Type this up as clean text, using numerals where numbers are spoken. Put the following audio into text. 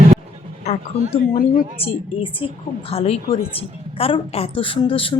এখন তো মনে হচ্ছে এসে খুব ভালোই করেছি, কারণ এত সুন্দর সুন্দর।